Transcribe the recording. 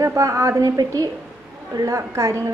അപ്പോൾ അതിനെപ്പറ്റി ഉള്ള കാര്യങ്ങൾ.